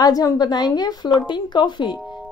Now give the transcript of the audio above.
आज हम बनाएंगे फ्लोटिंग कॉफ़ी।